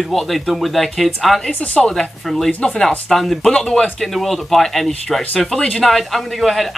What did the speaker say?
What they've done with their kids, and it's a solid effort from Leeds. Nothing outstanding, but not the worst kit in the world by any stretch. So for Leeds United, I'm going to go ahead